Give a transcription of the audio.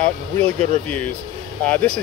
Out and really good reviews. This is